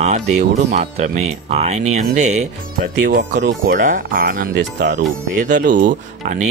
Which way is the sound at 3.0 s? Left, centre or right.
Right.